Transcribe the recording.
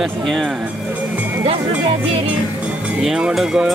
यहाँ 10 रुपियाँ जेरी। यहाँबाट गयो।